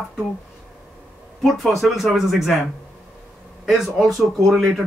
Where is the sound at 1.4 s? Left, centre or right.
Centre.